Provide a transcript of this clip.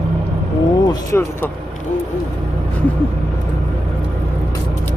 오, 씨알 좋다. 오.